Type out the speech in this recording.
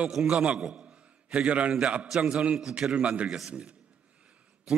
공감하고 해결하는 데 앞장서는 국회를 만들겠습니다.